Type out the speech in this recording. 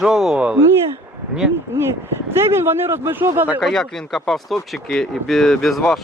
Розмежовували? Ні, Ні? Ні. Це вони розмежовували. Так а як він копав стовпчики і без вашого?